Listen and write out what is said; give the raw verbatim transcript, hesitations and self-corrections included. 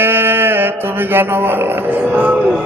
তুমি জানো মাওলা।